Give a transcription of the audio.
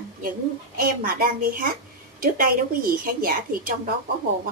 Những em mà đang đi hát trước đây đó quý vị khán giả, thì trong đó có Hồ Văn.